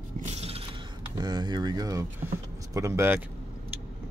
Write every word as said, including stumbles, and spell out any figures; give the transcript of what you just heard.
Uh, here we go. Let's put them back.